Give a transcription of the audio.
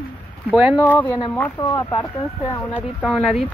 Bueno, viene moto, apártense a un ladito, a un ladito.